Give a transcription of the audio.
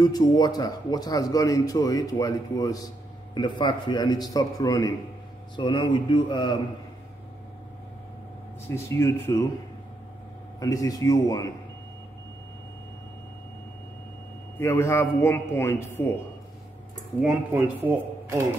Due to water. Water has gone into it while it was in the factory and it stopped running. So now we do, this is U2 and this is U1. Here we have 1.4 ohm.